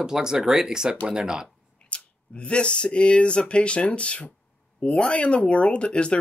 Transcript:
Plugs are great, except when they're not. This is a patient. Why in the world is their